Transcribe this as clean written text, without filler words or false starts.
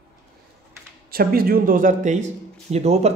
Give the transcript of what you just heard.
26 जून 2023 ये दो।